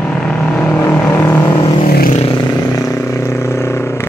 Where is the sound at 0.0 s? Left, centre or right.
Centre.